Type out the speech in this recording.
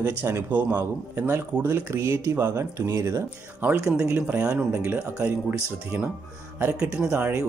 മികച്ച അനുഭവമാകും. എന്നാൽ കൂടുതൽ ക്രിയേറ്റീവ് ആകാൻ തുനിയരുത്. അവൾക്ക് എന്തെങ്കിലും പറയാനുണ്ടെങ്കിൽ അക്കാര്യം കൂടി ശ്രദ്ധിക്കണം. അരക്കെട്ടിന് താഴെ.